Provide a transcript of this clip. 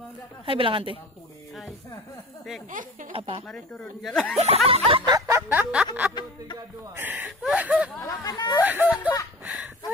Hai, bilang aunty. Hai. Beng. Apa? Mari turun jalan.